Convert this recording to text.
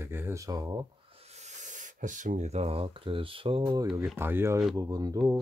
해서 했습니다. 그래서 여기 다이얼 부분도